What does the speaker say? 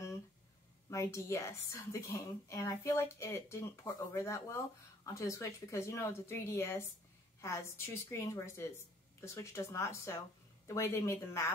My DS, the game, and I feel like it didn't port over that well onto the Switch because, you know, the 3DS has two screens versus the Switch does not, so the way they made the map.